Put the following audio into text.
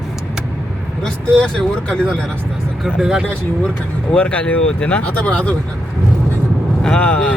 रस्ते असे वर खाली झाले, रस्ता असा खड्डे, गाडी अशी वर खाली होते. वर खाली होते ना. आता बघ, आता बघ. हा.